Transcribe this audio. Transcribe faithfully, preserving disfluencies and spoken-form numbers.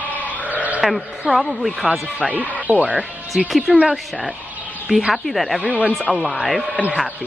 and probably cause a fight? Or do you keep your mouth shut, be happy that everyone's alive and happy,